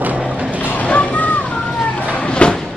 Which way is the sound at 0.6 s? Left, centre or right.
Left.